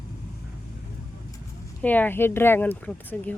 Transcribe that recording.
हे आहे ड्रॅगन फ्रूटचं घेऊ.